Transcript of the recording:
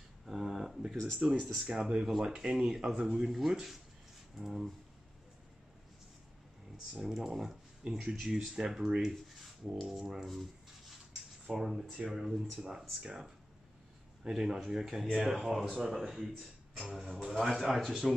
Because it still needs to scab over like any other wound would. And so we don't want to introduce debris or foreign material into that scab. How you doing, Nigel? You okay? It's a bit hot. Sorry about the heat. Well, I just